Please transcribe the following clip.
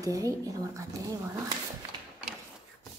تاعي، الورقة تاعي، voilà.